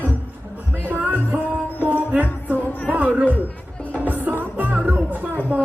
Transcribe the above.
ม้าทองมองเห็นสองพ่อลูก สองพ่อลูกก็มอง